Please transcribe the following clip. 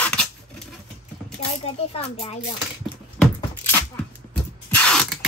有一个地方不要用。